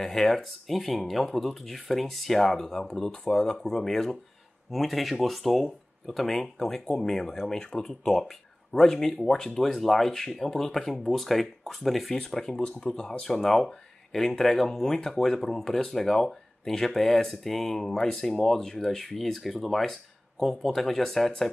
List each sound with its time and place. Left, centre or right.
0.0 s speech: centre
4.6 s speech: centre
12.2 s speech: centre